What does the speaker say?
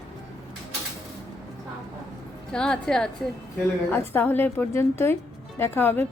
আছে আছে। আজ তাহলে এ পর্যন্তই, দেখা হবে।